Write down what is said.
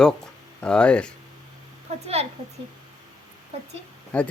Yok. Hayır. Pati ver pati. Pati. Hadi.